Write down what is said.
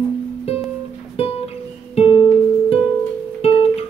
(no speech)